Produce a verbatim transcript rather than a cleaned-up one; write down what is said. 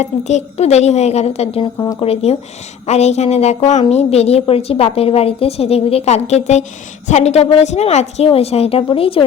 দিতে একটু দেরি হয়ে গেল, তার জন্য ক্ষমা করে দিও। আর এইখানে দেখো আমি বেরিয়ে পড়েছি বাপের বাড়িতে সেজে গুজে। কালকে তাই শাড়িটা পরেছিলাম, আজকে ওই শাড়িটা পরেই চলে।